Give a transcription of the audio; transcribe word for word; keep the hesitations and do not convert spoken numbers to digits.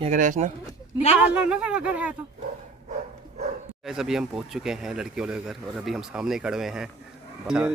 क्या करें ऐसा? निकाल लो ना फिर अगर है तो। गाइस अभी हम पहुंच चुके हैं लड़की वाले के घर और अभी हम सामने खड़े हुए हैं।